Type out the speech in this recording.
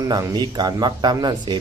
ၼင်ႇမီးၵၢၼ်မၵ်းတမ်းၼၼ်ႉသေ